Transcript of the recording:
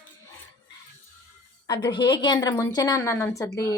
ಅದು ಹೇಗೆ ಅಂದರೆ, ಮುಂಚೆನೇ ನಾನು ಒಂದ್ಸತಿ.